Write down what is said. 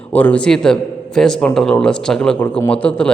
ஒரு விஷயத்தை ஃபேஸ் பண்ணுறதுல உள்ள ஸ்ட்ரகிளை கொடுக்கும். மொத்தத்தில்.